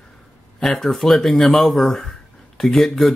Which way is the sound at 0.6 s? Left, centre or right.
Centre.